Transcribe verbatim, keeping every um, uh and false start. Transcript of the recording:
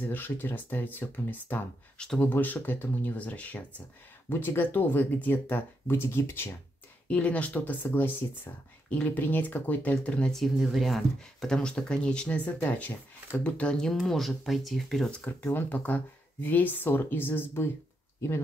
Завершить и расставить все по местам, чтобы больше к этому не возвращаться. Будьте готовы где-то быть гибче, или на что-то согласиться, или принять какой-то альтернативный вариант, потому что конечная задача, как будто не может пойти вперед Скорпион, пока весь сор из избы. Именно.